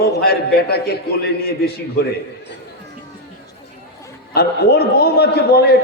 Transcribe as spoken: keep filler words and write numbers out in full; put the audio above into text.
ভাইয়ের বেটাকে কোলে নিয়ে বেশি ঘোরে, আর ওর বৌমাকে বলে।